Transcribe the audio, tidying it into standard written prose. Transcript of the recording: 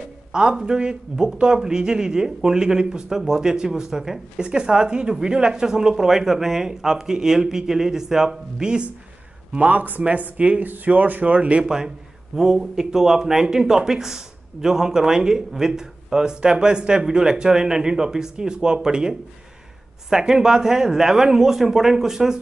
आप जो ये बुक तो आप लीजिए, कुंडली गणित पुस्तक बहुत ही अच्छी पुस्तक है। इसके साथ ही जो वीडियो लेक्चर्स हम लोग प्रोवाइड कर रहे हैं आपके ALP के लिए, जिससे आप 20 मार्क्स मैथ्स के श्योर ले पाएँ, वो एक तो आप 19 टॉपिक्स जो हम करवाएंगे with step by step video lecture है 19 टॉपिक्स की, इसको आप पढ़िए। सेकंड बात है 11 most important questions.